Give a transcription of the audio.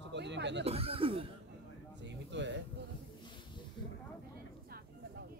Same ही तो है।